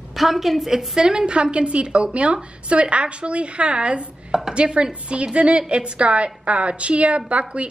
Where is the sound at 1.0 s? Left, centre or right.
Right.